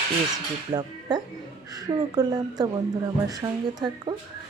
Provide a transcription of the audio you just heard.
Recipe ব্লগটা শুরু করলাম। তো বন্ধুরা আমার সঙ্গে থাকো।